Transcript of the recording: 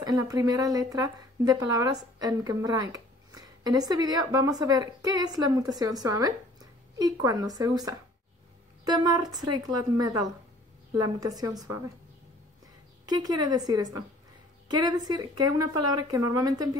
En la primera letra de palabras en Gymraeg. En este video vamos a ver qué es la mutación suave y cuándo se usa. Dyma'r treiglad meddal, la mutación suave. ¿Qué quiere decir esto? Quiere decir que una palabra que normalmente empieza